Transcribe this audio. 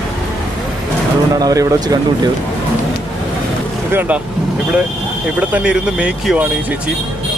അതുകൊണ്ടാണ് അവരെ ഇവിടെ വെച്ച് കണ്ടുമുട്ടിയത്. ഇത് കണ്ട, ഇവിടെ തന്നെ ഇരുന്ന് മേക്ക് ചെയ്യുവാണ് ഈ ചേച്ചി.